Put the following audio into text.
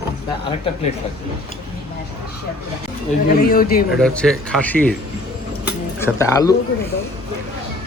আরেকটা প্লেট লাগবে। এটা হচ্ছে খাসির সাথে আলু।